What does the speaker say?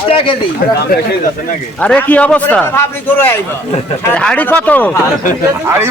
আরে কি অবস্থা? হাড়ি কত?